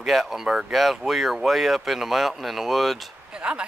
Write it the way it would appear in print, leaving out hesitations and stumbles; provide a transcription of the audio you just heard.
Gatlinburg. Guys, we are way up in the mountain in the woods. And I'm a